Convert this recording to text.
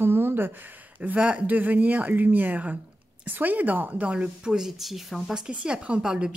Monde va devenir lumière. Soyez dans le positif, hein, parce qu'ici, après, on parle de